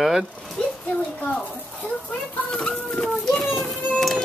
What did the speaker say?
This we go to Grandpa. Yay!